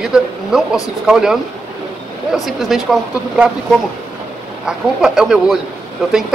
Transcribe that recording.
Não consigo ficar olhando. Eu simplesmente coloco tudo no prato e como. A culpa é o meu olho. Eu tenho que